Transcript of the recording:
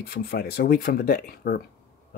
From Friday, so a week from today, or